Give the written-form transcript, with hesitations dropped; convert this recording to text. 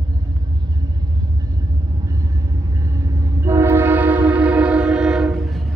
(no speech)